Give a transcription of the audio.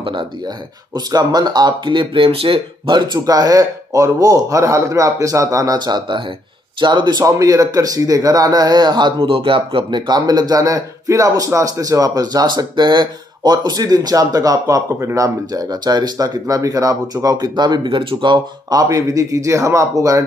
बना दिया है। उसका मन आपके लिए प्रेम से भर चुका है और वो हर हालत में आपके साथ आना चाहता है। चारों दिशाओं में ये रखकर सीधे घर आना है, हाथ मुंह धो के आपको अपने काम में लग जाना है, फिर आप उस रास्ते से वापस जा सकते हैं और उसी दिन शाम तक आपको आपको परिणाम मिल जाएगा। चाहे रिश्ता कितना भी खराब हो चुका हो, कितना भी बिगड़ चुका हो, आप ये विधि कीजिए, हम आपको गारंटी।